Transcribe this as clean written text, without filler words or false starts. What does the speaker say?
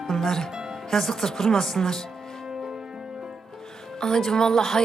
Bunları. Yazıktır, kurumasınlar. Anacığım vallahi.